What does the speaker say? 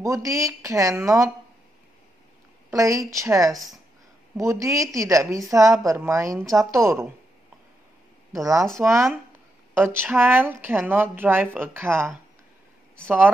Budi cannot play chess. Budi tidak bisa bermain catur. The last one, a child cannot drive a car. Seorang